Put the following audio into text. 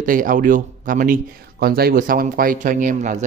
Audio Gamani. Còn dây vừa xong em quay cho anh em là dây.